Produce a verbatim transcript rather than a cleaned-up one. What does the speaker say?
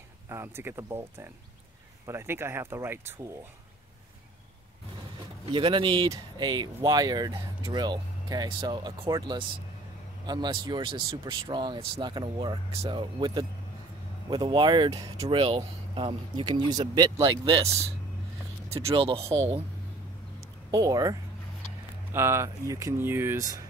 um, to get the bolt in. But I think I have the right tool. You're gonna need a wired drill, okay? So a cordless, unless yours is super strong, it's not gonna work. So with the with a wired drill, um, you can use a bit like this to drill the hole, or uh, you can use